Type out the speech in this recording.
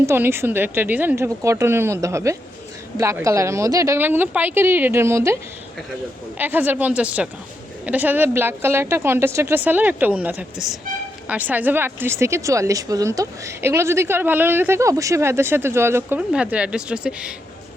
কিন্তু অনেক সুন্দর একটা ডিজাইন। এটা কটনের মধ্যে হবে, ব্ল্যাক কালারের মধ্যে। এটা কিন্তু পাইকারি রেটের মধ্যে 1050 টাকা। এটার সাথে ব্ল্যাক কালার একটা কন্ট্রাস্ট একটা সালোয়ার, একটা ওড়না থাকতেছে। আর সাইজ হবে 38 থেকে 44 পর্যন্ত। এগুলো যদি কারো ভালো লেগে থাকে, অবশ্যই ভাইদের সাথে যোগাযোগ করবেন। ভাইদের অ্যাড্রেসটা হচ্ছে।